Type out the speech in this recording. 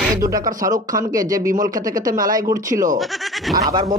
এই 2 টাকার শাহরুখ খানকে, যে বিমল খেতে খেতে মেলায় ঘুরছিল। আর আবার।